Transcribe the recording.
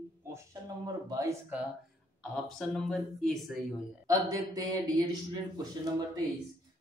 Question number 22 का option number A सही हो जाए। अब देखते हैं dear student question number 23।